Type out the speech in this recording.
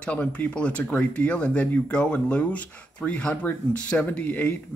Telling people it's a great deal, and then you go and lose $378